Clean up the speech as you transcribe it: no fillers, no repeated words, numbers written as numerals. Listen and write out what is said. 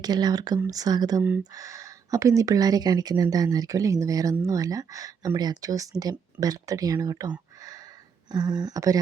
എല്ലാവർക്കും സ്വാഗതം. അപ്പോൾ ഇന്ന് ഈ പിള്ളേരെ കാണിക്കുന്നത് എന്താണെന്നായിരിക്കും അല്ലേ? ഇന്ന് വേറെ ഒന്നുമല്ല, നമ്മുടെ അച്ചൂസിന്റെ ബർത്ത്ഡേ ആണ് കേട്ടോ. അപ്പോൾ.